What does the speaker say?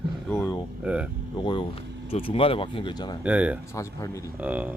요 예. 요거 저 중간에 박힌 거 있잖아요. 예, 예. 48mm.